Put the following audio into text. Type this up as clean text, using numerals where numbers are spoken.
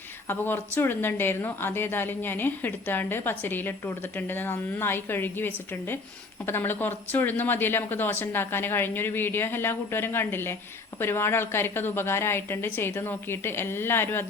അപ്പോൾ കുറച്ച് ഉഴുന്നുണ്ടായിരുന്നു, അതേതായാലും ഞാൻ എടുത്താണ്ട് പച്ചരിയിൽ ഇട്ട് കൊടുത്തിട്ടുണ്ട്. നന്നായി കഴുകി വെച്ചിട്ടുണ്ട്. അപ്പോൾ നമ്മൾ കുറച്ച് ഉഴുന്ന് മതിയല്ലോ നമുക്ക് ദോശ ഉണ്ടാക്കാൻ. കഴിഞ്ഞൊരു വീഡിയോ എല്ലാ കൂട്ടുകാരും കണ്ടില്ലേ? അപ്പോൾ ഒരുപാട് ആൾക്കാർക്ക് അത് ഉപകാരമായിട്ടുണ്ട്. ചെയ്ത് നോക്കിയിട്ട് എല്ലാവരും അത്.